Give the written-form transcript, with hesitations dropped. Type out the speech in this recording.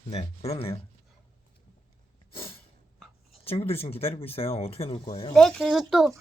네, 그렇네요. 친구들이 지금 기다리고 있어요. 어떻게 놀 거예요? 네, 그리고 또.